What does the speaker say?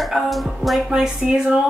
Of like my seasonal.